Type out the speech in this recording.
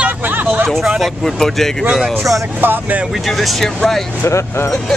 Don't fuck with Bodega We're Girls. Electronic pop, man. We do this shit right.